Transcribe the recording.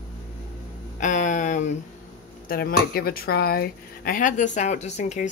That I might give a try. I had this out just in case.